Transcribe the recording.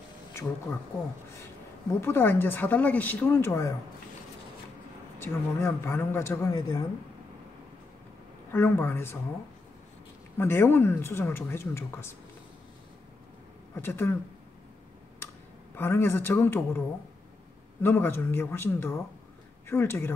좋을 것 같고, 무엇보다 이제 4단락의 시도는 좋아요. 지금 보면 반응과 적응에 대한 활용 방안에서 뭐 내용은 수정을 좀 해주면 좋을 것 같습니다. 어쨌든 반응에서 적응 쪽으로 넘어가 주는 게 훨씬 더 효율적이라고.